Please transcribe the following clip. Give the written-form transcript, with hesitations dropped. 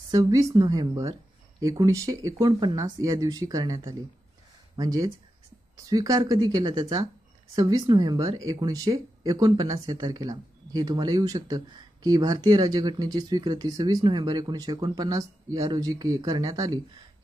26 November 1949 या दिवशी करण्यात आली. म्हणजेच स्वीकार कधी केला त्याचा? 26 नोव्हेंबर 1949 या तारखेला. हे तुम्हाला येऊ शकतं की भारतीय राज्यघटनेची स्वीकृती 26 नोव्हेंबर 1949 या रोजी करण्यात आली.